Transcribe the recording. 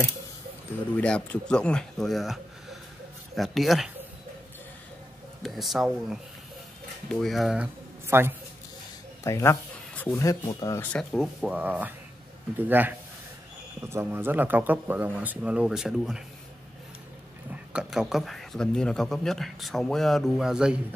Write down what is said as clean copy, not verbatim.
Từ đùi đạp trục rỗng này, rồi gạt đĩa này, để sau đôi phanh, tay lắc, full hết một set group của Ultegra, một dòng rất là cao cấp của dòng Shimano về xe đua này, cận cao cấp, gần như là cao cấp nhất này. Sau mỗi đu dây.